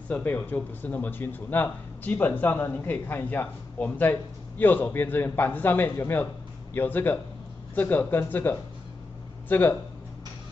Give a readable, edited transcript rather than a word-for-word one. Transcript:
设备我就不是那么清楚。那基本上呢，您可以看一下，我们在右手边这边板子上面有没有这个、这个跟这个、这个。